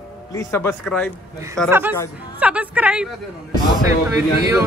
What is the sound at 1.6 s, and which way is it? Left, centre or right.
A woman's voice, centre.